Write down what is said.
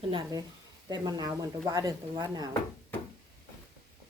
ขนาดเลย แต่มันหนาวเหมือนตะวาเด้อ ตะวาหนาว